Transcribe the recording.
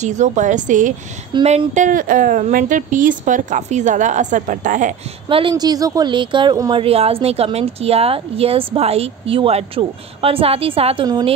चीज़ों पर से मेंटल पीस पर काफ़ी ज़्यादा असर पड़ता है। वेल, इन चीज़ों को लेकर उमर रियाज ने कमेंट किया, यस भाई you are true. और साथ ही साथ उन्होंने